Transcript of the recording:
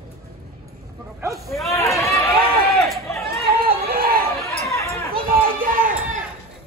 よし。